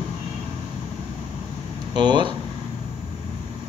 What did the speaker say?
और।